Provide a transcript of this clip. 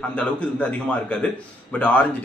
அந்த அளவுக்கு இது வந்து அதிகமாக இருக்காது. But orange.